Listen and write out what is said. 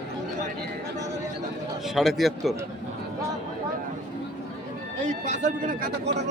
73.5। এই।